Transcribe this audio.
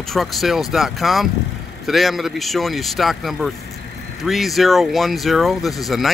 Trucksales.com. Today I'm going to be showing you stock number 3010. This is a